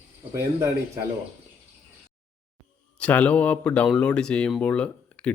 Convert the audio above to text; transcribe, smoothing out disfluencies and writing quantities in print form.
അപ്പോൾ എന്താണ് ഈ ചലോ ആപ്പ്? ചലോ ആപ്പ് ഡൗൺലോഡ് ചെയ്യുമ്പോൾ.